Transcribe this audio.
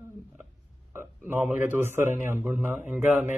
నార్మల్గా చూస్తారని అనుకుంటున్నా. ఇంకా నేను.